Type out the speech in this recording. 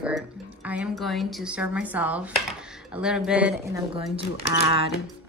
I am going to serve myself a little bit, and I'm going to add